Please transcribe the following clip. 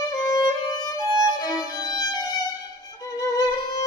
(no speech)